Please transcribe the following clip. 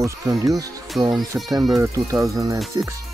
Was produced from September 2006.